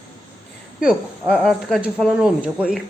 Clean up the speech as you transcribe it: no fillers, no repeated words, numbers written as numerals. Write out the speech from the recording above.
Yok, artık acı falan olmayacak. O ilk